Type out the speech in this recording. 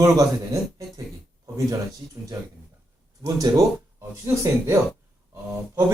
이월과세되는 혜택이 법인 전환 시 존재하게 됩니다. 두 번째로 취득세인데요.